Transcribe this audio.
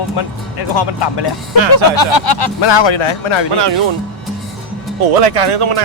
มันแอลกอฮอล์มันต่ำไปแล้ว ใช่ใช่ มะนาวก่อนอยู่ไหนมะนาวอยู่นี่ มะนาวอยู่นู่น โอ้โหรายการนี้ต้องมานั่ง